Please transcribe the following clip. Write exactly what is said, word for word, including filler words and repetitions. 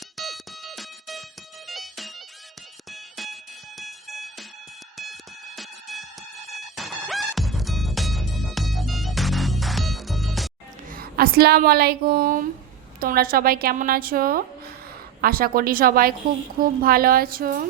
আসসালামু আলাইকুম, তোমরা সবাই কেমন আছো? আশা করি সবাই খুব খুব ভালো আছো।